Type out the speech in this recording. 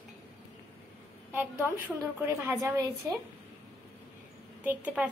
একদম সুন্দর করে ভাজা হয়েছে, দেখতে পাচ্ছি।